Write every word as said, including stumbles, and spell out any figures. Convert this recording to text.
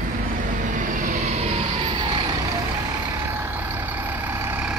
(no speech)